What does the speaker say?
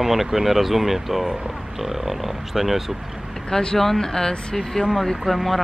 One koje ne razumije, to je ono što je njoj super. Kaže on, svi filmovi koje mora